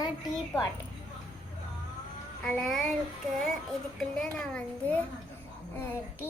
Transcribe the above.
Tea பாட் அழகாக இருக்குது. இதுக்குள்ளே நான் வந்து டீ.